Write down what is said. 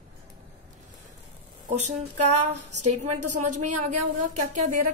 Question का statement तो समझ में ही आ गया होगा क्या क्या दे रखा।